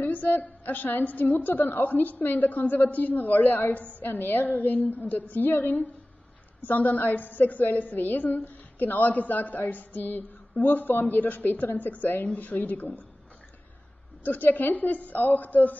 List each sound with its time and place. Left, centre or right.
0.0 s a woman's voice: left
3.7 s a woman's voice: left
14.2 s a woman's voice: left